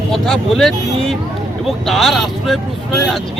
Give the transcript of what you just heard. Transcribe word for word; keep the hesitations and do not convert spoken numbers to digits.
কথা বলে তিনি এবং তার আশ্রয় প্রশ্রয়ে আজকে।